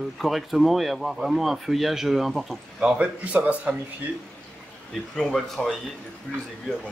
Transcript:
correctement et avoir vraiment un feuillage important. Bah, en fait, plus ça va se ramifier, et plus on va le travailler, et plus les aiguilles vont